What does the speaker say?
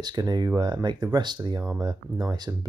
It's going to make the rest of the armour nice and